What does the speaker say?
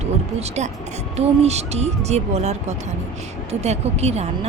তরমুজটা এত মিষ্টি যে বলার কথা নেই। তো দেখো কি রান্না।